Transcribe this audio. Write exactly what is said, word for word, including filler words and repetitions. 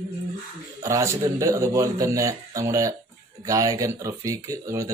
റാഷിദ് ഉണ്ട്, അതുപോലെ തന്നെ നമ്മുടെ ഗായകൻ റഫീഖ്, അതുപോലെ തന്നെ.